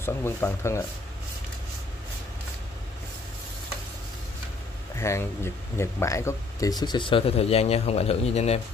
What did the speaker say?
Xoắn vân toàn thân ạ. Hàng Nhật Bản có kỳ sức sơ sơ theo thời gian nha, không ảnh hưởng gì nha anh em.